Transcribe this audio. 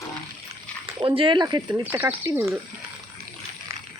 ಒಂಜೇ ಲಕ್ಕ ಇತ್ತು ನಿತ್ತ ಕಟ್ಟಿ ನಿಂದು.